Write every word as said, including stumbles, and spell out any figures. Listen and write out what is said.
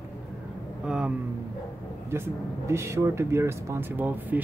Um, just be sure to be a responsible fish.